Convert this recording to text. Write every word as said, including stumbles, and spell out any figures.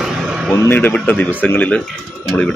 ഒന്നിടവിട്ട ദിവസങ്ങളിൽ നമ്മളിവിടെ.